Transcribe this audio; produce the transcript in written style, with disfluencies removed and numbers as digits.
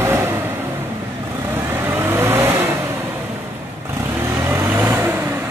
(no speech)